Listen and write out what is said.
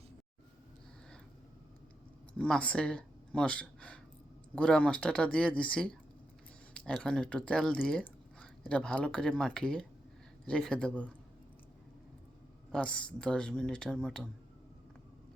মাছের গুঁড়া মশলাটা দিয়ে দিছি। এখন একটু তেল দিয়ে এটা ভালো করে মাখিয়ে রেখে দেবো 5-10 মিনিটের মতন।